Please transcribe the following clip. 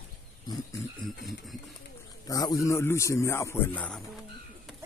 ဒါဦးဇင်းတို့အလှူရှင်များအဖွဲ့လာတာပေါ့။